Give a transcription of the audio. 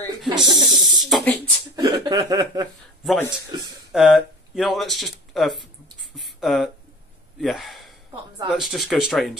Stop it! Right. You know what? Let's just yeah. Bottoms up. Let's just go straight into